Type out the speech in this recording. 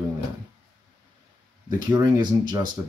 Doing that. The curing isn't just